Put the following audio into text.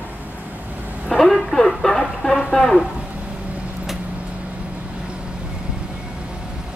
しばらくお待ちください。